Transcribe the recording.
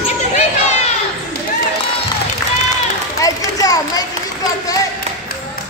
Hey, good job, Macon. You got that.